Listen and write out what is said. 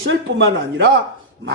있을 뿐만 아니라.